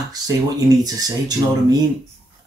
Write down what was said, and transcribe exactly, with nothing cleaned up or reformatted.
Say what you need to say, do you know what I mean?